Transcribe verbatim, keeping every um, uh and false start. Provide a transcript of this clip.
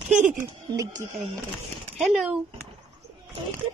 Nagkita niya. Hello!